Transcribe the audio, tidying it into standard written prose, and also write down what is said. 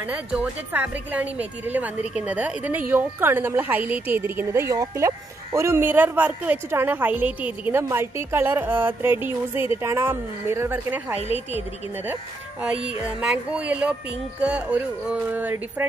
Georgette ഫാബ്രിക്കിലാണ് ഈ material വന്നിരിക്കുന്നത്. ഇതിന്റെ യോക്കാണ് നമ്മൾ ഹൈലൈറ്റ് ചെയ്തിരിക്കുന്നത്. യോക്കിൽ ഒരു മിറർ വർക്ക് വെച്ചിട്ടാണ് ഹൈലൈറ്റ് ചെയ്തിരിക്കുന്നത്. Multi colour thread use ചെയ്തിട്ടാണ് ആ മിറർ വർക്കിനെ ഹൈലൈറ്റ് ചെയ്തിരിക്കുന്നത്. ഈ mango yellow, pink, ഒരു ഡിഫറെന്റ്.